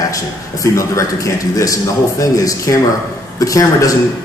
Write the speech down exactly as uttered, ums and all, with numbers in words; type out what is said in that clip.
Action. A female director can't do this. And the whole thing is camera, the camera doesn't.